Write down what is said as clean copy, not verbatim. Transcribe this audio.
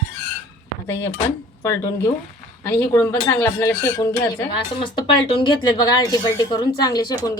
आता हे पण पलटून घेऊ आणि इकडून पण चांगलं आपल्याला शेकून घ्यायचं. असं मस्त पलटून घेतलेत बघा, आलटी पलटी करून चांगले शेकून.